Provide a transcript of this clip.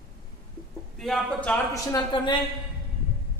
तो ये आपको 4 क्वेश्चन हल करने हैं।